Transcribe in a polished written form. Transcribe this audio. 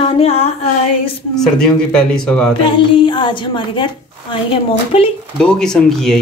इस सर्दियों की पहली सौगात। पहली आज हमारे घर आई है मूंगफली। दो किस्म की है।